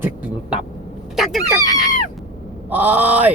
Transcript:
จะกินตับ โอ้ย